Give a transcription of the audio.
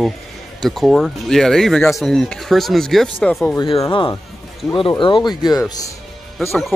Decor. Yeah, they even got some Christmas gift stuff over here, huh? Some little early gifts. There's some cool.